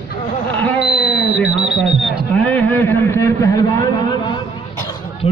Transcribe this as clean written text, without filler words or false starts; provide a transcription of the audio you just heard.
और यहाँ पर आए हैं शमशेर पहलवान।